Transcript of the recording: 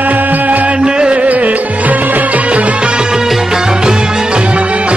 (no speech)